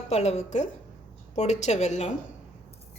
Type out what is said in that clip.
அளவுக்கு பொடிச்ச வெல்லம்.